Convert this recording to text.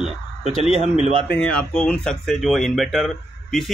तो चलिए हम मिलवाते हैं आपको उन शख्स से जो इन्वर्टर पीसी।